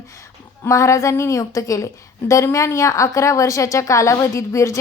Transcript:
महाराजांनी नियुक्त केले. दरम्यान या 11 वर्षाच्या कालावधीत बिर्जे.